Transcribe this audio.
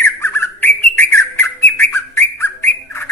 (no speech)